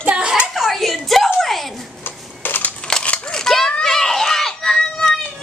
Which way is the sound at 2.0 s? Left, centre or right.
Left.